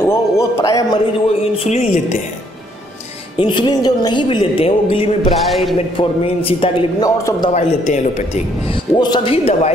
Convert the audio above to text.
वो प्राय मरीज वो इंसुलिन लेते हैं। इंसुलिन जो नहीं भी लेते हैं वो ग्लिमेपिराइड, मेटफॉर्मिन, सीताग्लिप्टिन और सब दवाई लेते हैं एलोपैथिक। वो सभी दवाई।